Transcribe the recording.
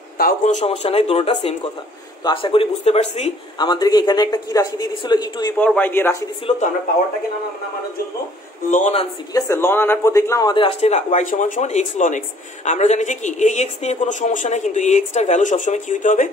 তাও কোনো সমস্যা নাই, দুটোটা সেম কথা। তো আশা করি বুঝতে পারছি। আমাদেরকে এখানে একটা কি রাশি দিয়ে দিছিল, e to the power y দিয়ে রাশি দিছিল। তো আমরা পাওয়ারটাকে নামানোর জন্য লন আনছি, ঠিক আছে? লন আনার পর দেখলাম আমাদের আসছে y সমান সমান x loan x. আমরা জানি যে কি এই এক্স নিয়ে কোনো সমস্যা নাই, কিন্তু এই এক্সটার ভ্যালু সবসময় কি হইতে হবে?